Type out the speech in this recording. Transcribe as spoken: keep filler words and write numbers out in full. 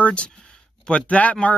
But that mark.